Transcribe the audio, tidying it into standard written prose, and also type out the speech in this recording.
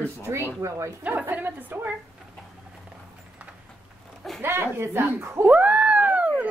Street, Willie. No, I fit him at the store. That is a cool.